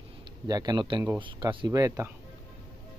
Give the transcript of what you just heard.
Ya que no tengo casi beta.